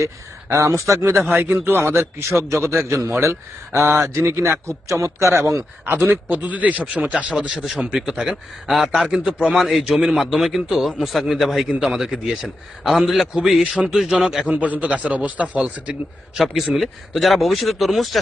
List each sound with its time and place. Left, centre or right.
0.0 s speech: right
1.3 s speech: right
5.9 s speech: right
7.5 s a man's voice: centre
14.4 s speech: right
16.3 s a man's voice: centre